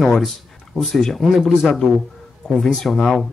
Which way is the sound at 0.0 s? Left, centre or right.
Centre.